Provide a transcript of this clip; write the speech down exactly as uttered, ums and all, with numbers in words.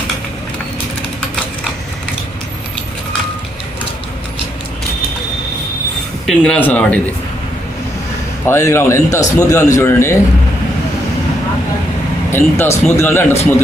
Fifteen grams అనమాట ఇది. పదహైదు గ్రాములు. ఎంత స్మూత్గా ఉంది చూడండి, ఎంత స్మూత్గా ఉంది అంత స్మూత్గా.